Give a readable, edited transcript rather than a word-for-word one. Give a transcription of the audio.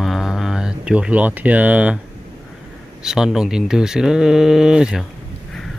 Chuột lo thì son đồng tiền tư xí đó.